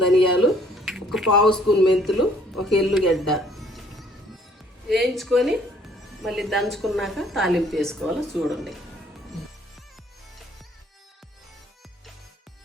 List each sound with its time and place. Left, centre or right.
0.4 s a sound: centre
2.6 s speech: centre
4.9 s a woman's voice: centre